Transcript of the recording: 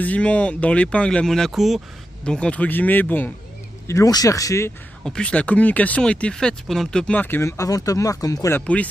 Quasiment dans l'épingle à Monaco. Donc entre guillemets, bon, ils l'ont cherché. En plus, la communication a été faite pendant le Top Marques et même avant le Top Marques, comme quoi la police